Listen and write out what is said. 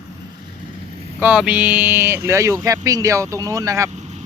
ก็มีเหลืออยู่แค่ปิ้งเดียวตรงนู้นนะครับ